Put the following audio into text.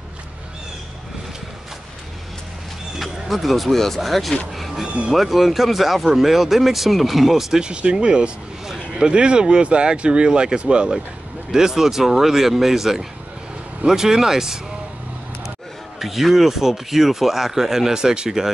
Look at those wheels. I actually, when it comes to Alfa Romeo, they make some of the most interesting wheels. But these are wheels that I actually really like as well. Like, this looks really amazing. It looks really nice. Beautiful, beautiful Acura NSX, you guys.